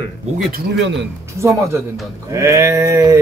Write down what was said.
목에 두르면은 주사 맞아야 된다니까. 에이.